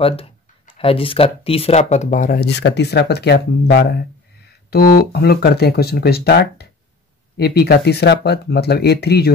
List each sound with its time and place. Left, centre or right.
0.0 s speech: left